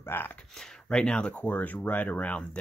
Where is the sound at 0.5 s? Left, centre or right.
Centre.